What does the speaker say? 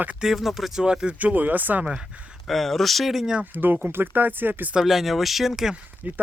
Активно працювати з бджолою, а саме розширення, доукомплектація, підставляння вощинки і